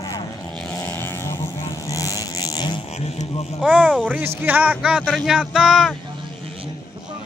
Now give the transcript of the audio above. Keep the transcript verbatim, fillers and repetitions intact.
Oh, Rizky H K ternyata.